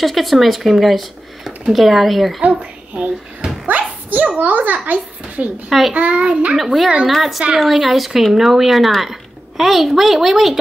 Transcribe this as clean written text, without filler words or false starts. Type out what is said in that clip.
Just get some ice cream, guys, and get out of here. Okay. Let's steal all the ice cream. All right. No, we are not stealing ice cream. No, we are not. Hey, wait, wait, wait.